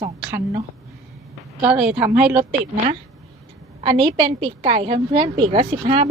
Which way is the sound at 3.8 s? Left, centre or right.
Centre.